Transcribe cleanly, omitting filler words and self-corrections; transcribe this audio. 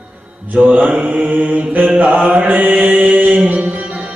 જો અંત કાળે.